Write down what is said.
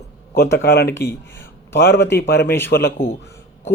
కొంతకాలానికి పార్వతీ పరమేశ్వర్లకు.